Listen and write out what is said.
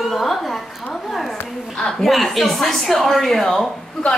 Love that color. Wait, is this the Ariel? Who got